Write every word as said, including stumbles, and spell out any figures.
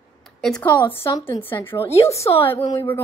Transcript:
It's called something Central. You saw it when we were going.